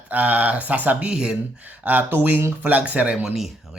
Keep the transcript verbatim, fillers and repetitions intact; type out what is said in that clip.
ah, sasabihin ah, tuwing flag ceremony. Okay?